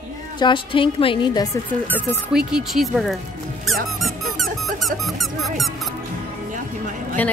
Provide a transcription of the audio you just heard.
Josh Tank might need this. It's a squeaky cheeseburger. Yep. That's right. Yeah, he might like And